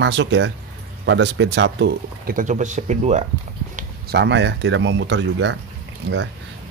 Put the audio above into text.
Masuk ya pada speed 1. Kita coba speed 2. Sama ya, tidak mau muter juga ya.